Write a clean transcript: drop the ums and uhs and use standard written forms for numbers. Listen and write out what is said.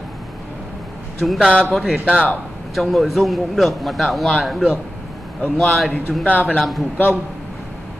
Chúng ta có thể tạo trong nội dung cũng được mà tạo ngoài cũng được. Ở ngoài thì chúng ta phải làm thủ công.